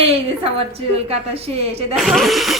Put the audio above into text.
এই যে আমার চুল কাটা শেষ, দেখো।